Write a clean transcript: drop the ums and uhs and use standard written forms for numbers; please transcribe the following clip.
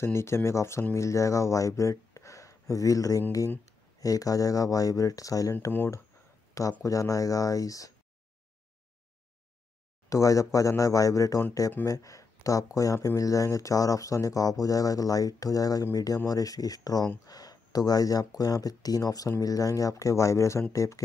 तो नीचे में एक ऑप्शन मिल जाएगा vibrate wheel ringing, एक आ जाएगा vibrate silent mode. तो आपको जाना है गाइस, तो गाइस आपको आ जाना है vibrate on tap में। तो आपको यहाँ पे मिल जाएंगे चार ऑप्शन, एक ऑफ हो जाएगा, एक लाइट हो जाएगा, एक मीडियम और एक स्ट्रॉन्ग। तो गाइस आपको यहाँ पे तीन ऑप्शन मिल जाएंगे आपके वाइब्रेशन टैप के।